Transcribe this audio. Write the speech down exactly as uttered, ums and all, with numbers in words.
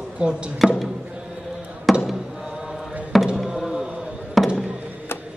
Koti.